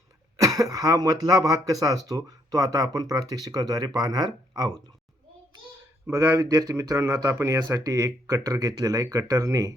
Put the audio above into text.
हा मधला भाग कसा असतो तो आता आपण प्रात्यक्षिकाद्वारे पाहणार आहोत. बघा विद्यार्थी मित्रांनो, आता आपण यासाठी एक कटर घेतलेला आहे. कटरने.